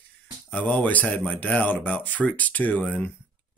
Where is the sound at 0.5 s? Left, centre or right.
Left.